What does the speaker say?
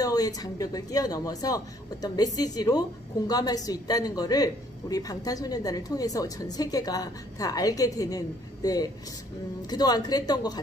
장벽을 뛰어넘어서 어떤 메시지로 공감할 수 있다는 거를 우리 방탄소년단을 통해서 전 세계가 다 알게 되는, 네, 그동안 그랬던 것 같아요.